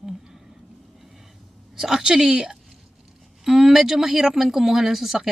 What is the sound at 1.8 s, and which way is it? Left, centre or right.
A woman's voice, centre.